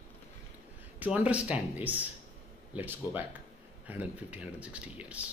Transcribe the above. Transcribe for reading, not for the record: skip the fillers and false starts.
To understand this, let's go back 150, 160 years.